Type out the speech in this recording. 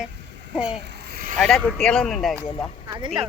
അവിടെ കുട്ടികളൊന്നും ഉണ്ടാവില്ലല്ലോ. അതുണ്ടാവും.